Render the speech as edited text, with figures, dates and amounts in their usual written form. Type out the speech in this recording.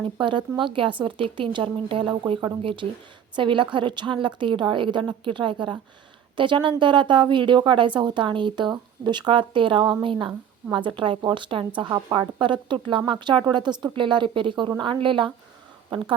आणि परत मग गॅसवरती एक 3-4 मिनटं याला उकळी काढून घ्यायची. चवीला खरंच छान लागते ही डाळ, एकदा नक्की ट्राय करा. त्याच्यानंतर आता व्हिडिओ काढायचा होता आणि इथं दुष्काळात 13वा महिना माझा ट्रायपॉड स्टँडचा हा पार्ट परत तुटला. मागच्या आठवड्यातच तुटलेला, रिपेरी करून आणलेला, पण.